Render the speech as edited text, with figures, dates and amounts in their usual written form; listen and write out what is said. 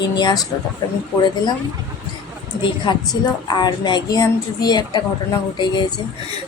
নিয়ে আসলো, তারপরে আমি করে দিলাম, দিয়ে খাচ্ছিলো। আর ম্যাগি আনতে দিয়ে একটা ঘটনা ঘটে গিয়েছে।